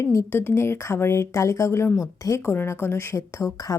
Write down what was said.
নিত্যদিনের খাবারের তালিকাগুলোর মধ্যে কোনো না কোনো সেদ্ধ খাবার।